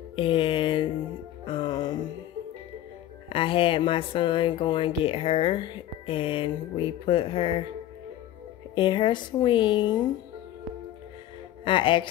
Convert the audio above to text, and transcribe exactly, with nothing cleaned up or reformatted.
And um, I had my son go and get her, and we put her in her swing. I actually